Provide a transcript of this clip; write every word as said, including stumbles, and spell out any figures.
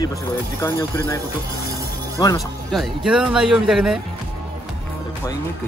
い場所が時間に遅れないこと。わかりました。じゃあね、池田の内容見たくね。これコイン。